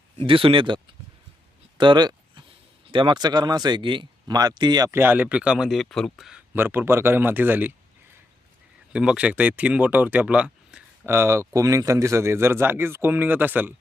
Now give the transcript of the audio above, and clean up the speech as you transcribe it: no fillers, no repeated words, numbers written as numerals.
दिसून येतात. तर त्यामागचं कारण असं आहे की माती आपल्या आले पिकामध्ये भरपूर प्रकारे माती झाली. तुम्ही बघू शकता, हे तीन बोटावरती आपला कोंब निघताना दिसत आहे. जर जागीच कोंब निघत असेल.